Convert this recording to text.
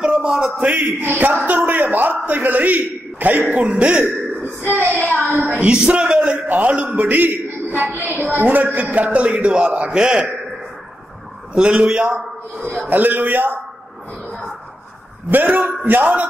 பிரமாணத்தை, கர்த்தருடைய வார்த்தைகளை கைக்கொண்டு இஸ்ரவேலை ஆளும்படி உனக்கு கட்டளையிடுவாராக. அல்லேலூயா, அல்லேலூயா. வெறும் ஞான